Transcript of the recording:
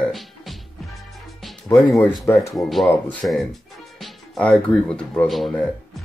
But anyways, back to what Rob was saying. I agree with the brother on that.